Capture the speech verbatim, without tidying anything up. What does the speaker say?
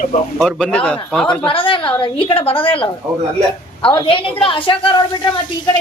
ಅವ್ರು ಬಂದಿದ್ದ? ಅವ್ರು ಬರೋದೇ ಇಲ್ಲ, ಅವ್ರು ಈ ಕಡೆ ಬರೋದೇ ಇಲ್ಲ. ಅವ್ರು ಅವ್ರದ್ದು ಏನಿದ್ರು ಅಶೋಕ ರೋಡ್ ಬಿಟ್ರೆ ಮತ್ತೆ ಈ ಕಡೆ.